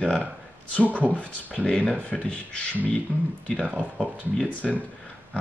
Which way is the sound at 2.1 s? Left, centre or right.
Centre.